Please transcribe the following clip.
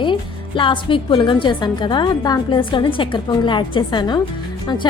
Last week పులగం చేశాను కదా, దాని ప్లేస్లోనే చక్కెర పొంగల్ యాడ్ చేశాను.